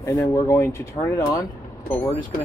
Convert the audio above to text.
And then we're going to turn it on, but we're just going to